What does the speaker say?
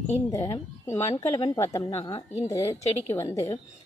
இந்த மண்கலவைன்னு பார்த்தோம்னா இந்த செடிக்கு வந்து